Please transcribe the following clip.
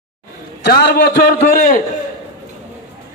4 বছর ধরে।